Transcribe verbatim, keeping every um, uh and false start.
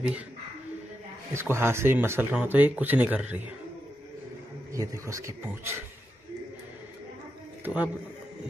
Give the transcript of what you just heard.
भी इसको हाथ से ही मसल रहा हूँ तो ये कुछ नहीं कर रही है। ये देखो उसकी पूंछ। तो अब।